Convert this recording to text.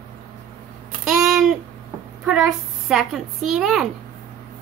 And put our second seed in.